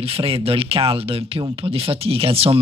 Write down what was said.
Il freddo, il caldo, in più un po' di fatica, insomma.